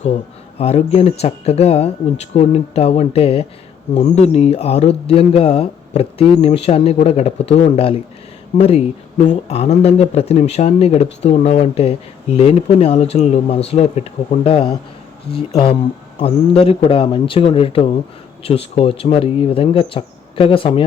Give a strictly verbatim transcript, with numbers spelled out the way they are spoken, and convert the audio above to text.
ఆరోగ్యాన్ని చక్కగా ఉంచుకుంటావు అంటే ముందు నీ ఆరోగ్యంగా ప్రతి నిమిషాన్ని కూడా గడుపుతూ ఉండాలి. మరి నువ్వు ఆనందంగా ప్రతి నిమిషాన్ని గడుపుతూ ఉన్నావంటే లేనిపోని ఆలోచనలు మనసులో పెట్టుకోకుండా అందరూ కూడా మంచిగా ఉండేటట్టు చూసుకోవచ్చు. మరి ఈ విధంగా చక్కగా సమయం.